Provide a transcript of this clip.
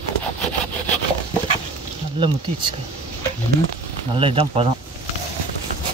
நல்லா முத்திடுச்சு. நல்ல இதுதான் பதம்.